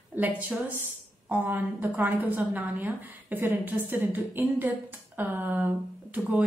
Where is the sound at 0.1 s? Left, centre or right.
Right.